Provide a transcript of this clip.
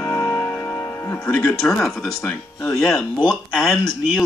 Pretty good turnout for this thing. Oh yeah, Mort and Neil.